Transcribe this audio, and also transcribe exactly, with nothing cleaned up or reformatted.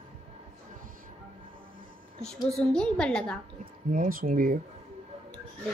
खुशबू सूंघिए एक बार लगा के। हाँ, सूंघिए।